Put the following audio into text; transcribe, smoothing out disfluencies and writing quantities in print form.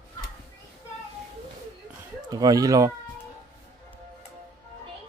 Tus ko ib lo.